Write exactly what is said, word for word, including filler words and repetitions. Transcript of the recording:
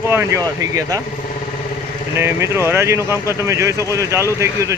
વાહન જેવા થઈ ગયા હતા. અને મિત્રો, હરાજીનું કામકાજ તમે જોઈ શકો છો, ચાલુ થઈ ગયું. તો.